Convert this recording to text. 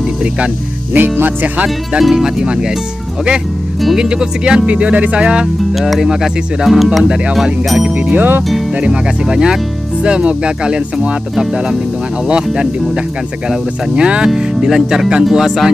Diberikan nikmat sehat dan nikmat iman guys. Oke, mungkin cukup sekian video dari saya. Terima kasih sudah menonton dari awal hingga akhir video. Terima kasih banyak. Semoga kalian semua tetap dalam lindungan Allah dan dimudahkan segala urusannya, dilancarkan puasanya.